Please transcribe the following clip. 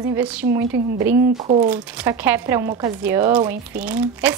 Investir muito em um brinco, só quer pra uma ocasião, enfim. Esse